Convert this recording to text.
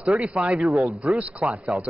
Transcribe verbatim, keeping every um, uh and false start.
thirty-five-year-old Bruce Clotfelter.